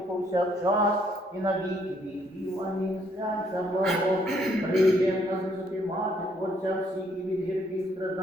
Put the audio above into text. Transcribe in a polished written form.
Повсякчас і на віки віків. Амінь. Зглянься, благоприємна з висоти Мати, Творця всіх і від гірких страждань.